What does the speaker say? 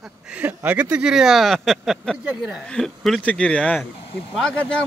அகத்திக்கீரையா? புளிச்சக்கீரை. புளிச்சக்கீரையா? நீ பார்க்கத்தான்.